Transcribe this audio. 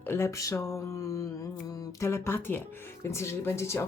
lepszą telepatię. Więc jeżeli będziecie